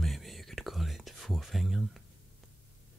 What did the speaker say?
Maybe you could call it Fåfängan.